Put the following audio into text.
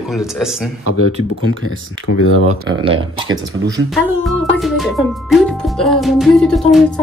Bekommt jetzt Essen, aber der Typ bekommt kein Essen. Guck mal, wie der da wartet. Naja, ich geh jetzt erstmal duschen. Hallo, heute werde ich euch mein Beauty-Tutorial zeigen.